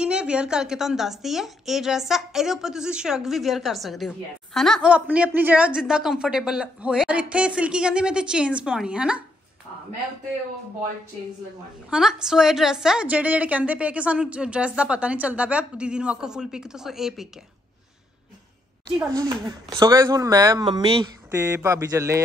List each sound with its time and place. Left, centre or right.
0.0 s a woman's voice: centre
11.9 s a woman's voice: centre
19.8 s speech: centre